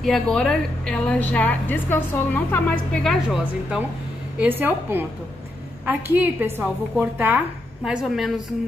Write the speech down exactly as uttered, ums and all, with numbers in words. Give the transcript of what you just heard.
E agora ela já descansou, ela não tá mais pegajosa. Então, esse é o ponto. Aqui, pessoal, vou cortar mais ou menos.